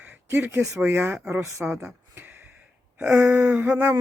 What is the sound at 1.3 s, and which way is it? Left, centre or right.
Speech, right.